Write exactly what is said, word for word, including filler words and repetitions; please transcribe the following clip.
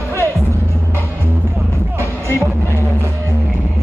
Please.